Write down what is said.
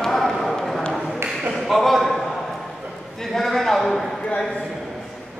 Οπότε, τι θέλουμε να δούμε.